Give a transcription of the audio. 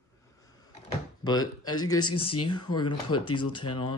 But as you guys can see, we're gonna put Diesel 10 on.